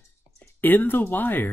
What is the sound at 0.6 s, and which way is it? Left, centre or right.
Speech, left.